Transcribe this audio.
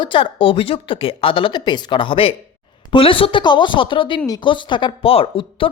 চার অভিযুক্তকে আদালতে পেশ করা হবে। পুলিশ সূত্রে খবর, 17 দিন নিখোঁজ থাকার পর উত্তর